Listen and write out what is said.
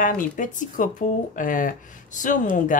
Mes petits copeaux sur mon gaz.